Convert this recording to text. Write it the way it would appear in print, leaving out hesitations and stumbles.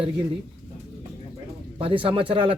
జరిగింది. 10 సంవత్సరాల.